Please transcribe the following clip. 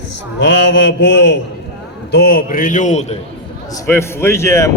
Слава Богу, добрі люди, з Вифлеєму.